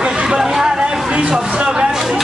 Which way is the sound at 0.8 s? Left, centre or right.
Right.